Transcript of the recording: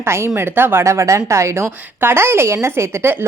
Time எடுத்தால் வட வடன்ட்டு ஆகிடும். கடாயில் எண்ணெய் சேர்த்துட்டு.